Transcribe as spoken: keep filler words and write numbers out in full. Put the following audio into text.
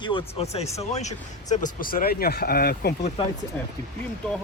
І от оцей салончик — це безпосередньо е, комплектація Active. Крім того,